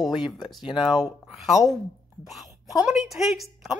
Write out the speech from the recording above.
Believe this, you know, how many takes, how